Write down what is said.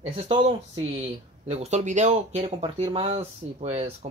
Eso es todo. Si le gustó el video, quiere compartir más y pues.